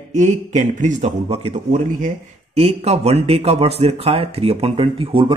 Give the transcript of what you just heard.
A can finish the whole work, ये तो orally है। ए का 1 डे का वर्क दे रखा है 3/20, होल वर्क।